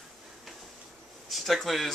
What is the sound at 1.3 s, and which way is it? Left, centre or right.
Speech, centre.